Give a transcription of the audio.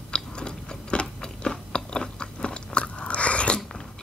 (no speech)